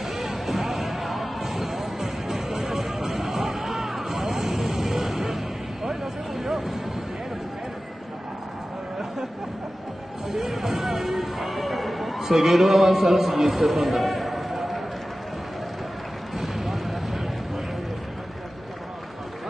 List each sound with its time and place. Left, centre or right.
0.0 s music: centre
0.7 s music: centre
4.1 s vehicle: centre
6.3 s vehicle: centre
10.4 s music: centre
10.8 s a sound: centre
12.2 s a man's voice: centre
13.7 s a sound: centre
16.5 s vehicle: centre